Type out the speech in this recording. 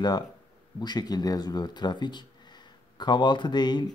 Bu şekilde yazılıyor trafik. Kahvaltı değil.